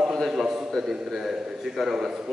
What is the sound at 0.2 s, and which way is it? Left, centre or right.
A man's voice, centre.